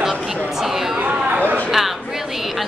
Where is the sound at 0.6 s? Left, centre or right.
Centre.